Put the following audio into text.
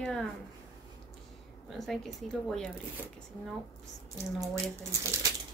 Bueno, saben que sí lo voy a abrir porque si no, pues, no voy a hacer el color.